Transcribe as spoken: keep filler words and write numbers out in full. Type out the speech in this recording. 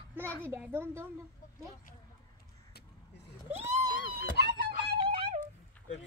من از بیا دوم دوم دوم.